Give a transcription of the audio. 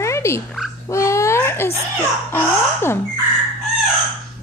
Birdie, where is the autumn?